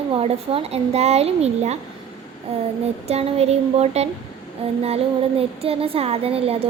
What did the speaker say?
Vodafone എന്തായാലും ഇല്ല. നെറ്റാണ് very important. എന്നാലും ഇവിടെ നെറ്റ് പറഞ്ഞ സാധനമില്ല.